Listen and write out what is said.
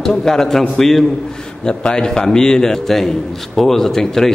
Sou um cara tranquilo, né, pai de família, tem esposa, tem três.